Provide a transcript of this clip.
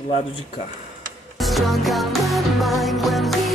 Do lado de cá.